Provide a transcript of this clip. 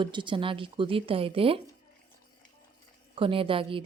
ಗೊಜ್ಜು ಚೆನ್ನಾಗಿ ಕುದೀತಾ ಇದೆ. ಕೊನೆಯದಾಗಿ.